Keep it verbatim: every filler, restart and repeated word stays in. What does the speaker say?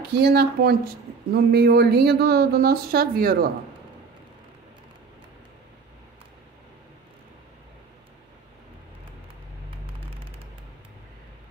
Aqui na ponte, no miolinho do, do nosso chaveiro, ó.